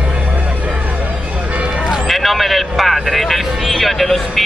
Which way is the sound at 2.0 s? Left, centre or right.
Centre.